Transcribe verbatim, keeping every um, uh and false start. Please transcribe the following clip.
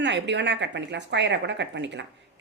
எப்படி வேணால் கட் பண்ணிக்கலாம், ஸ்கொயராக கூட கட் பண்ணிக்கலாம்.